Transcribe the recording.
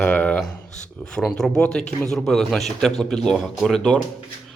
Фронт роботи, який ми зробили, значить, тепла підлога, коридор.